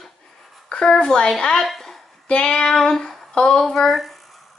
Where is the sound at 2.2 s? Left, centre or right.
Left.